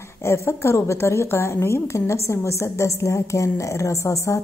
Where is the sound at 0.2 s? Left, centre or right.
Left.